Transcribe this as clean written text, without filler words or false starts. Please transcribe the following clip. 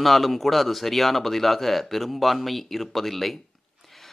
சொன்னாலும் கூட அது சரியான பதிலாக பெரும்பான்மை இருப்பதில்லை.